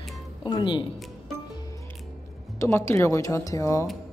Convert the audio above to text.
어머니, 또 맡기려고요, 저한테요.